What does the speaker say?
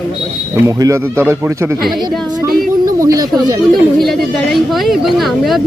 মহিলাদের দ্বারাই পরিচালিত? হ্যাঁ, এটা আমাদের সম্পূর্ণ মহিলা পরিচালিত। সম্পূর্ণ মহিলাদের দ্বারাই হয় এবং আমরা।